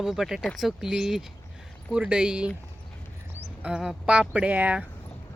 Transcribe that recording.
बटाट्या चकली, कुरडई, पापड्या.